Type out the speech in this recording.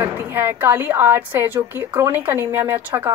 करती हैं। काली आर्ट्स है जो कि क्रोनिक अनीमिया में अच्छा काम।